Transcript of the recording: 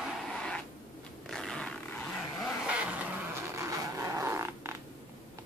(no speech)